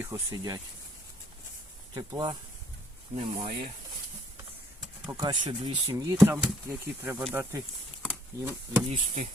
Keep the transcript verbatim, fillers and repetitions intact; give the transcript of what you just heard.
Тихо сидять. Тепла немає. Поки що дві сім'ї там, які треба дати їм їсти.